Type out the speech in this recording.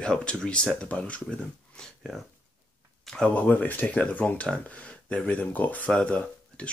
Helped to reset the biological rhythm. Yeah. However, if taken at the wrong time, their rhythm got further.